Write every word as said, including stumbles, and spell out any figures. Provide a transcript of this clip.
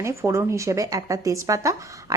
ফোড়ন হিসেবে একটা তেজপাতা আর।